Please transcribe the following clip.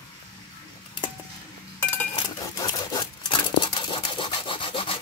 (no speech)